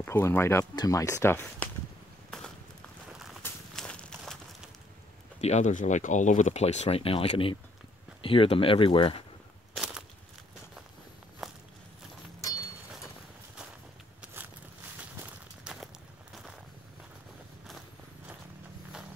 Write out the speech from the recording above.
Pulling right up to my stuff. The others are like all over the place right now. I can hear them everywhere.